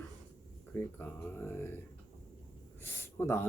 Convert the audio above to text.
그러니까. 나.